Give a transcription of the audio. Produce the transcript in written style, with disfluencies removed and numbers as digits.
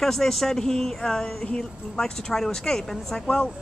Because they said he likes to try to escape, and it's like, well,